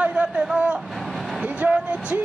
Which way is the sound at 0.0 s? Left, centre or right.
Right.